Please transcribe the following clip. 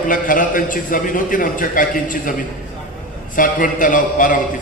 आपल्या खरातांची जमीन होती ना, आमच्या काकींची जमीन, साठवण तलाव बारामती.